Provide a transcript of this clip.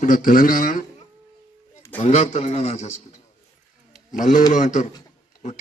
తెలంగాణను బంగారు తెలంగాణ చేసుకుంటారు. మల్లవలో అంటారు.